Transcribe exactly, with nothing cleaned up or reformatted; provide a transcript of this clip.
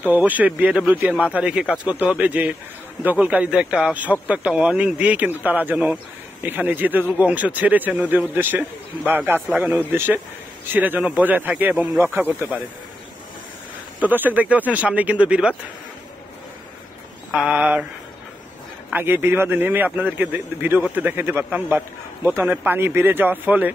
তো অবশ্যই বিআইডব্লিউটিএ এর মাথা রেখে কাজ করতে হবে যে দখলকারীদের একটা শক্ত একটা ওয়ার্নিং দিয়ে কিন্তু তারা যেন এখানে যেটুকু অংশ ছেড়েছে নদীর উদ্দেশ্যে বা গাছ লাগানোর উদ্দেশ্যে সেটা যেন বজায় থাকে এবং রক্ষা করতে পারে। তো দর্শক দেখতে পাচ্ছেন সামনে কিন্তু বীরবাঁধ, আর আগে বীরবাঁধে নেমে আপনাদেরকে ভিডিও করতে দেখাতে পারতাম, বাট বর্তমানে পানি বেড়ে যাওয়ার ফলে।